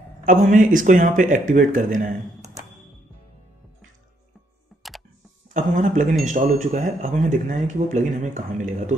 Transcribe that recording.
अब हमें इसको यहाँ पे एक्टिवेट कर देना है। अब हमारा प्लगइन इंस्टॉल हो चुका है। अब हमें देखना है कि वो प्लगइन हमें कहाँ मिलेगा। तो